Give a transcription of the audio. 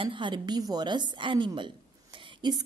Herbivorous animal. इस।